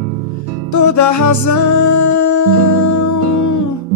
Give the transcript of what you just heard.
Toda razão.